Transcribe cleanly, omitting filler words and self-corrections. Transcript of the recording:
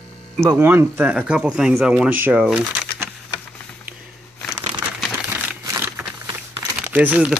But a couple things I want to show. This is the